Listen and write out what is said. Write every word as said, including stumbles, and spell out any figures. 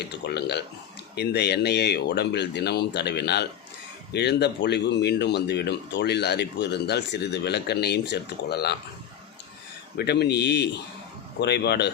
வைத்துக் கொள்ளுங்கள். இந்த எண்ணெயை உடம்பில் தினமும் தடவினால் இழந்த பொலிவு மீண்டும் வந்துவிடும். தோலில் அரிப்பு இருந்தால் சிறிது விளக்கெண்ணெயும் சேர்த்து கொள்ளலாம். விட்டமின் இ குறைபாடு.